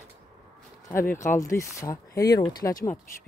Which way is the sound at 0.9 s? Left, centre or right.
Centre.